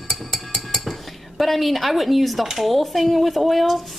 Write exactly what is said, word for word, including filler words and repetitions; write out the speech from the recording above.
But I mean, I wouldn't use the whole thing with oil.